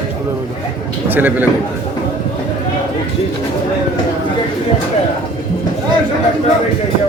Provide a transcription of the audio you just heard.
ছেলে পেলে।